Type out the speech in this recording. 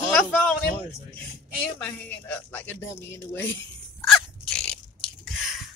My phone and my hand up like a dummy anyway.